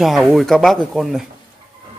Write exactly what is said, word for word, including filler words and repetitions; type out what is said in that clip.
Trời ơi các bác, cái con này.